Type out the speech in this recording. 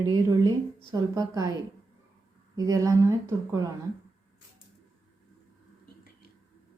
ಈರುಳ್ಳಿ, ಸ್ವಲ್ಪ ಕಾಯಿ, ಇದೆಲ್ಲನೂ ತುರ್ಕೊಳ್ಳೋಣ.